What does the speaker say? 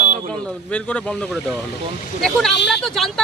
বের করে বন্ধ করে দেওয়া হলো। দেখুন, আমরা তো জানতাম।